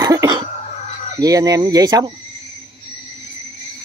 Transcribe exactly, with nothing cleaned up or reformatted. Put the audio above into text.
Vậy anh em dễ sống.